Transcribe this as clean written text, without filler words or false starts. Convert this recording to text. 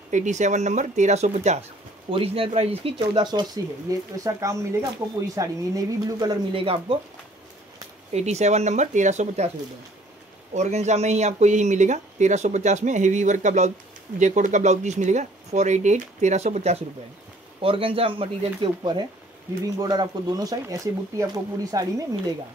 87 number 1350। Original price इसकी 1480 है। ये ऐसा काम मिलेगा आपको पूरी साड़ी में। ये navy blue colour मिलेगा आपको। 87 नंबर 1350 रुपये। ऑर्गेन्जा में ही आपको यही मिलेगा 1350 में। हेवी वर्क का ब्लाउज, जैकोड का ब्लाउज पीस मिलेगा। 488 1350 रुपये। ऑर्गेन्जा मटेरियल के ऊपर है। वीविंग बॉर्डर आपको दोनों साइड, ऐसे बुट्टी आपको पूरी साड़ी में मिलेगा।